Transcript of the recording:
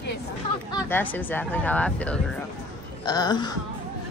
That's exactly how I feel, girl.